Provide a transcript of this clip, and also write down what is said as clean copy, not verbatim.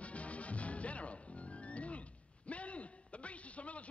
General. Men, the basis of military.